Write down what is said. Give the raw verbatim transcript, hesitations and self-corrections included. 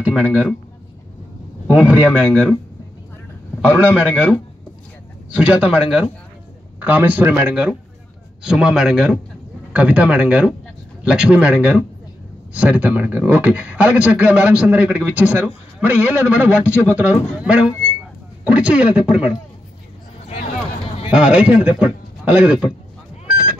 Madam గారు, ఉమప్రియ madam గారు, అరుణ madam గారు, సుజాత మేడం గారు, కామేశ్వరి మేడం గారు, సుమా మేడం గారు, కవిత మేడం గారు, లక్ష్మీ మేడం గారు, సరిత మేడం గారు. ఓకే, అలాగే చక్కగా మేడమ్స్ అందరూ ఇక్కడికి విచ్చేశారు. మేడం ఏం లేదు మేడం, వంట చేయబోతున్నారు మేడం. కుడి చేయి ఇలా తిప్పండి madam, right hand తిప్పండి, అలాగే తిప్పండి.